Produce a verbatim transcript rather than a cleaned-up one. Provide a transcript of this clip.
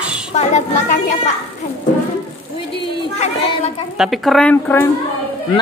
Pak, lihat belakangnya, Pak. Widih, keren. Tapi keren, keren.